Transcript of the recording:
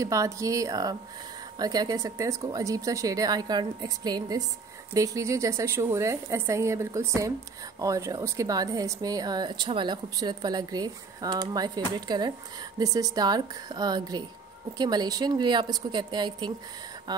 के बाद ये क्या कह सकते हैं इसको, अजीब सा शेड है, I can't explain this. देख लीजिए जैसा शो हो रहा है ऐसा ही है, बिल्कुल सेम। और उसके बाद है इसमें अच्छा वाला खूबसूरत वाला grey, my favourite colour, this is dark grey, okay, Malaysian grey आप इसको कहते हैं I think.